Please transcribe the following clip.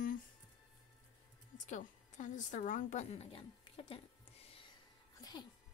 Let's go. That is the wrong button again. God damn it. Okay.